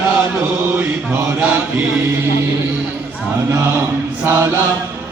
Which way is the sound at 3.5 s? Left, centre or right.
Right.